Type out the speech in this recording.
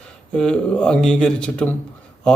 അംഗീകരിച്ചിട്ടും.